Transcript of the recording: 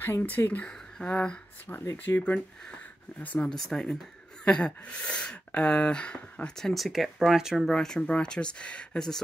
Painting, slightly exuberant, that's an understatement. I tend to get brighter and brighter and brighter as the sort